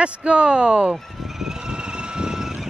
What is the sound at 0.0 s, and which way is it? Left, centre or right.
Speech, right.